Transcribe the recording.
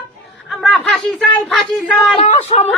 আমরা ফাঁসি চাই, ফাঁসি চাই।